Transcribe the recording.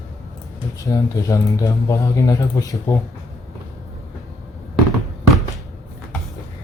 설치는 되셨는데 한번 확인을 해보시고.